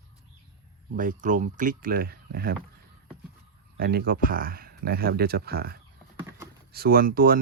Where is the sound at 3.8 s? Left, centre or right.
Right.